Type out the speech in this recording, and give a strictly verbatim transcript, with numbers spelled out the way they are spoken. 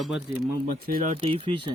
खबर છે, मछली टी फिश.